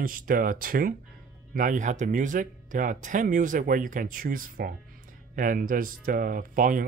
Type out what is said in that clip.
Change the tune. Now you have the music. There are 10 music where you can choose from, and there's the volume.